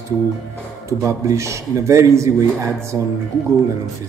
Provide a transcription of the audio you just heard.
To publish in a very easy way ads on Google and on Facebook.